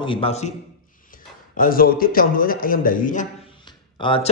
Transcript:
000 bao ship. Rồi tiếp theo nữa nhé, anh em để ý nhé.